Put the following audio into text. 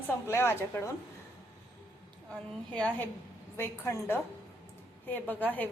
संपलंय माझ्याकडून. आणि हे आहे वेखंड, हे बघा, हे.